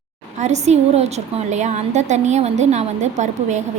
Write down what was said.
அரிசி ஊற வச்சுருக்கோம் இல்லையா, அந்த தண்ணியை வந்து நான் வந்து பருப்பு வேக.